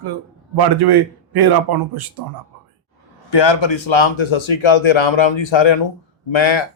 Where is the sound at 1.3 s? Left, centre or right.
Right.